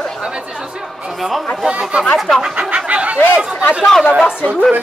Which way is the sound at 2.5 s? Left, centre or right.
Right.